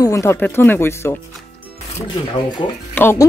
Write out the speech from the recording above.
부분 다 뱉어내고 있어. 콩 다 먹고? 어,